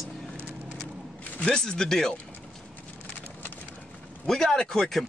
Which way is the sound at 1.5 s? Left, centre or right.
Centre.